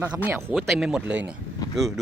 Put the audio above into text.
บ้างครับเนี่ยโหเต็มไปหมดเลยเนี่ยดู